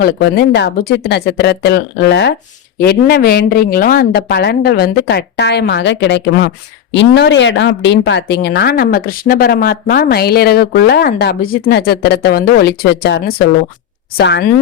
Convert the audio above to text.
உங்களுக்கு வந்து இந்த அபிஜித் நட்சத்திரத்துல என்ன வேண்டுறீங்களோ அந்த பலன்கள் வந்து கட்டாயமாக கிடைக்குமா. இன்னொரு இடம் அப்படின்னு பாத்தீங்கன்னா நம்ம கிருஷ்ண பரமாத்மா மயிலிறகுக்குள்ள அந்த அபிஜித் நட்சத்திரத்தை வந்து ஒளிச்சு வச்சாருன்னு சொல்லுவோம். ஸோ அந்த